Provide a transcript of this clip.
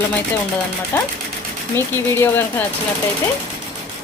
అయితే ఉండదన్నమాట. మీకు ఈ వీడియో కనుక నచ్చినట్టయితే.